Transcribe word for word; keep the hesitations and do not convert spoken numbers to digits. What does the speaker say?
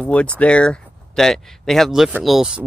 Woods there that they have different little.